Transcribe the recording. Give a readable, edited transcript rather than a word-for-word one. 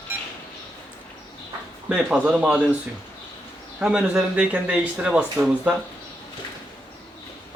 Beypazarı maden suyu. Hemen üzerindeyken değiştire bastığımızda.